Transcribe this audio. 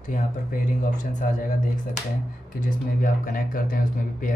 तो यहाँ पर पेयरिंग ऑप्शंस आ जाएगा, देख सकते हैं कि जिसमें भी आप कनेक्ट करते हैं उसमें भी पेयर।